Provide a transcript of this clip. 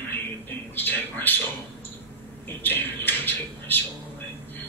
You demons take my soul. You demons will take my soul away.